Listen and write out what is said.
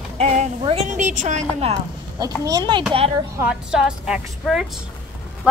And we're gonna be trying them out. Like, me and my dad are hot sauce experts.